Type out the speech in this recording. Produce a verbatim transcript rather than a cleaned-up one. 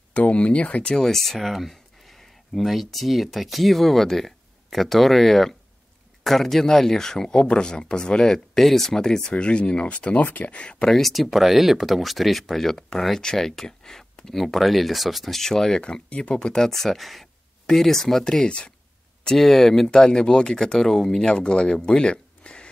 То мне хотелось найти такие выводы, которые кардинальнейшим образом позволяют пересмотреть свои жизненные установки, провести параллели, потому что речь пойдет про чайки, ну, параллели, собственно, с человеком, и попытаться пересмотреть те ментальные блоки, которые у меня в голове были.